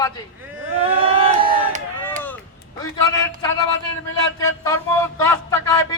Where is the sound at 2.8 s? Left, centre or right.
Centre.